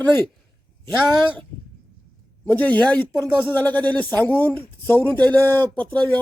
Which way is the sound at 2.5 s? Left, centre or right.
Centre.